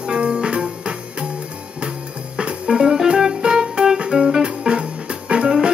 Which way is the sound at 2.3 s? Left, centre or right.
Right.